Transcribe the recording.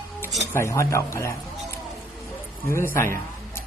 ใส่ฮอทดอกก็ได้ หรือใส่